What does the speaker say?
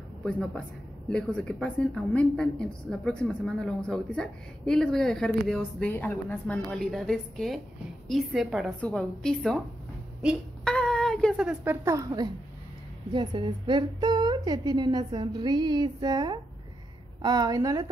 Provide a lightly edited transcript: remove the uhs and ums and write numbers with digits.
Pues no pasan. Lejos de que pasen, aumentan. Entonces la próxima semana lo vamos a bautizar. Y les voy a dejar videos de algunas manualidades que hice para su bautizo. Y ¡ah! Ya se despertó. Ya se despertó, ya tiene una sonrisa. Ay, no le